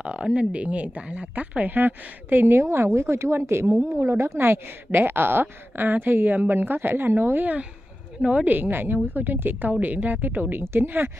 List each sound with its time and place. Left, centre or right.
0.0 s speech: centre; by 7.5 s right
8.2 s speech: centre
8.5 s speech: right